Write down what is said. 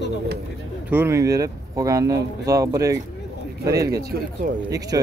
4000 berib, qolganini uzog'i bir yilgacha. 2 oy. 2 oy.